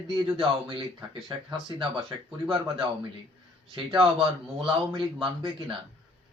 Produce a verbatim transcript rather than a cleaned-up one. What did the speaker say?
দিয়ে যদি আওয়ামী লীগ থাকে, শেখ হাসিনা বা শেখ পরিবার বা আওয়ামী লীগ, সেইটা আবার মূল আওয়ামী লীগ মানবে কিনা?